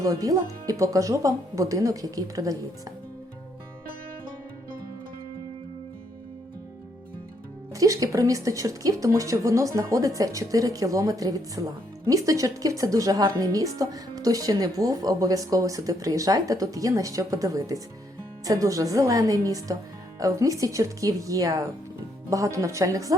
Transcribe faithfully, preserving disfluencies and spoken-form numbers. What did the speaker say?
Біла і покажу вам будинок, який продається. Трішки про місто Чортків, тому що воно знаходиться чотири кілометри від села. Місто Чортків – це дуже гарне місто, хто ще не був, обов'язково сюди приїжджайте, тут є на що подивитись. Це дуже зелене місто. В місті Чортків є багато навчальних закладів.